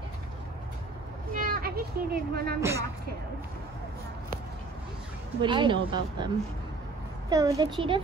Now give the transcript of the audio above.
No, I just see there's one on the rock too. What do you know about them? So the cheetahs